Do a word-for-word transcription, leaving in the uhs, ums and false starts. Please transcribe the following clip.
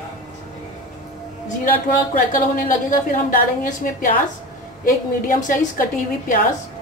ज़ीरा थोड़ा क्रैकल होने लगेगा, फिर हम डालेंगे इसमें प्याज, एक मीडियम साइज कटी हुई प्याज।